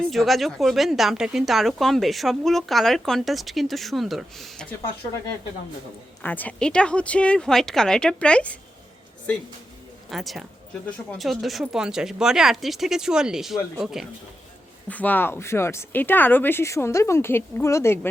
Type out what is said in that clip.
যোগাযোগ করবেন, দামটা কিন্তু আরো কমবে। সবগুলো কালার কন্ট্রাস্ট কিন্তু সুন্দর। আচ্ছা, 500 টাকা একটা গাউন দেখাবো। আচ্ছা, এটা হচ্ছে হোয়াইট কালার, এটা প্রাইস? সেম। আচ্ছা। 1450। 1450, বডি 38 থেকে 44। ওকে। 44 পর্যন্ত। ওয়াও ভিউয়ার্স, এটা আরো বেশি সুন্দর এবং ঘেটগুলো দেখবেন।